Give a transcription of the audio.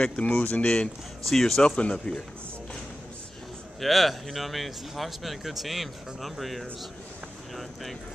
Make the moves and then see yourself end up here. Yeah, you know, I mean, Hawks been a good team for a number of years. You know, I think.